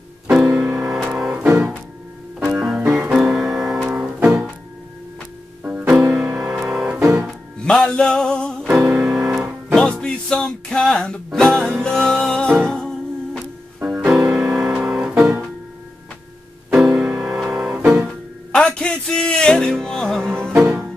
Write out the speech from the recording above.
My love must be some kind of blind love. I can't see anyone.